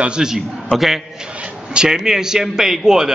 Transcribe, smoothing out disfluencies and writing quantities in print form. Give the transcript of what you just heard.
小事情，OK，前面先背过的。